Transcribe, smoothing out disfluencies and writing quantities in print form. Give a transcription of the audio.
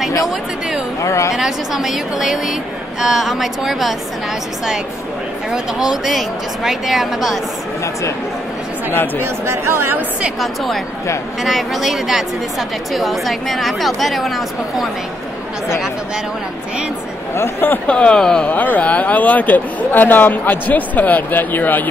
I know what to do. All right. And I was just on my ukulele on my tour bus, and I was just like, I wrote the whole thing just right there on my bus. And that's it. It was just like, it feels better. Oh, and I was sick on tour. Okay. And I related that to this subject too. I was like, man, I felt better when I was performing. I was like, I feel better when I'm dancing. Oh, all right. I like it. And I just heard that you're